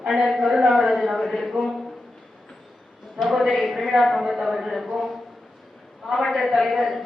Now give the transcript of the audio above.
அண்ணன் கருநாகராஜன் அவர்களுக்கும், சகோதரி பிரமிளா சம்பத் அவர்களுக்கும், மாவட்ட தலைவர்